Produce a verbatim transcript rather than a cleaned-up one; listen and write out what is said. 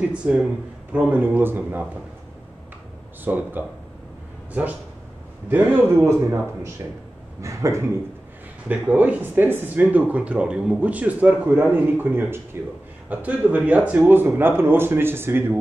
Uticajem promene ulaznog napona. Solid kao. Zašto? Gde je ovde ulazni napon u šemi? Nema ga nigde. Dakle, ovaj hysteresis window control je omogućio stvar koju ranije niko nije očekivao. A to je da varijacija ulaznog napona uopšte neće se vidi u.